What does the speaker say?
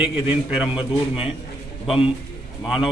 एक ही दिन पेरम्बदूर में बम मानव